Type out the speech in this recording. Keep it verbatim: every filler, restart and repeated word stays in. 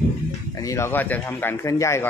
อันนี้เราก็จะทำการเคลื่อนย้ายก่อน